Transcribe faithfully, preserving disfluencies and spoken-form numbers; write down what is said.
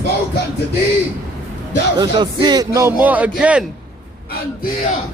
Spoke unto thee, thou shalt see it no more again. And there.